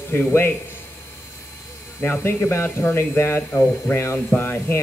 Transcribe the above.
Two weights. Now think about turning that around by hand.